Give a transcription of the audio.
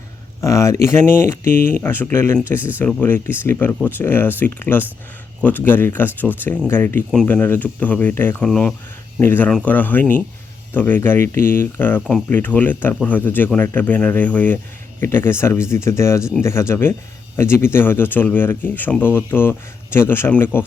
আর এখানে একটি অশোক লেল্যান্ড চেসিসের উপরে একটি sleeper coach suite class coach গাড়ির কাজ চলছে। গাড়িটি কোন ব্যানারে যুক্ত হবে এটা এখনও নির্ধারণ করা হয়নি, তবে গাড়িটি কমপ্লিট হলে তারপর হয়তো যে কোনো একটা ব্যানারে হয়ে এটাকে সার্ভিস দিতে দেখা যাবে। জিপিতে হয়তো চলবে আর কি সম্ভবত, যেহেতু সামনে।